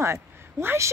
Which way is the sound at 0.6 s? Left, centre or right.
Right.